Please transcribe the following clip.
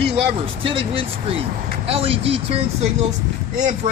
Levers, tinted windscreen, LED turn signals, and